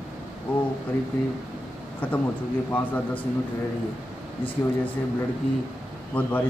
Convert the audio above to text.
वो करीब करीब ख़त्म हो चुकी है, 5 से 10 यूनिट रह रही है, जिसकी वजह से ब्लड की बहुत भारी।